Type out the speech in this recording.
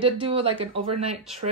Did do like an overnight trip.